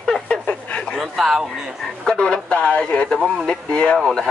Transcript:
ดูน้ำตาผมนี่ ก็ดูน้ำตาเฉยแต่ว่ามันนิดเดียวนะฮะ